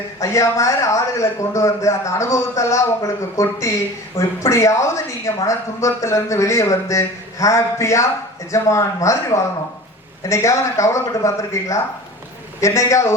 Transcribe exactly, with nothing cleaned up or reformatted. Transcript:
ஐயா மாதிரி ஆளுகளை கொண்டு வந்து அந்த அனுபவத்தெல்லாம் உங்களுக்கு கொட்டி எப்படியாவது நீங்க மன துன்பத்திலிருந்து வெளியே வந்து ஹாப்பியா எஜமான் மாதிரி வாழணும். என்னைக்காவது நான் கவலைப்பட்டு பார்த்துருக்கீங்களா? என்னைக்காவது?